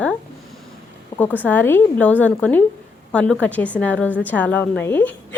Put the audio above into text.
ఒక్కొక్కసారి బ్లౌజ్ అనుకొని పళ్ళు కట్ చేసిన రోజులు చాలా ఉన్నాయి.